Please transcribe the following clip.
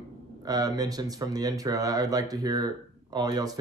Mentions from the intro. I would like to hear all y'all's